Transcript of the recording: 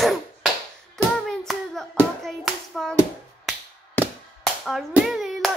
Going to the arcade is fun. I really like.